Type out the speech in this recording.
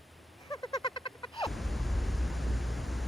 (no speech)